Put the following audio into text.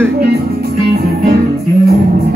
(no speech)